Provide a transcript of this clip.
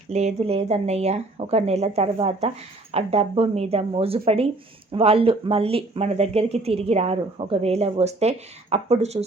లేదు లేదన్నయ్య, ఒక నెల తర్వాత ఆ డబ్బు మీద మోజుపడి వాళ్ళు మళ్ళీ మన దగ్గరికి తిరిగి రారు. ఒకవేళ వస్తే అప్పుడు.